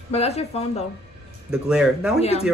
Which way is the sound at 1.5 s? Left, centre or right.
Centre.